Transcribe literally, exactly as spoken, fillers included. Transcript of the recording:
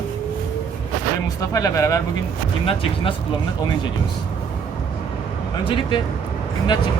Ve Mustafa ile beraber bugün imdat çekici nasıl kullanılır onu inceliyoruz. Öncelikle imdat çekici.